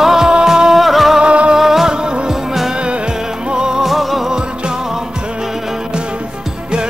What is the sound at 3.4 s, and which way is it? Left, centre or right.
Music, right.